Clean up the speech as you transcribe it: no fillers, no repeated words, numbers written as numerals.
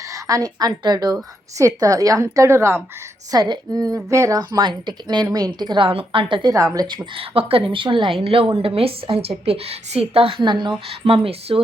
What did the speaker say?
అని అంటాడు సీత, అంటాడు రామ్. సరే నువ్వేరా మా ఇంటికి, నేను మీ ఇంటికి రాను అంటది రామలక్ష్మి. ఒక్క నిమిషం లైన్లో ఉండు మిస్ అని చెప్పి సీత నన్ను మా మిస్సు.